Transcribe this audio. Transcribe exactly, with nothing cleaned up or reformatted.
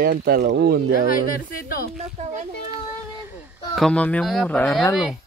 Lo hunde a uno. No está bueno. Coma, mi amor, agárralo.